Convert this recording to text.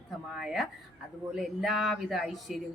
മായ അതുപോലെ എല്ലാവിധ ഐശ്വര്യങ്ങളും.